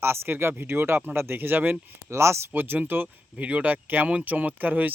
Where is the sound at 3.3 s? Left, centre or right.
Centre.